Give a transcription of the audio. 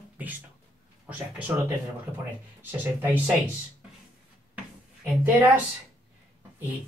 visto. O sea que solo tendremos que poner 66 enteras y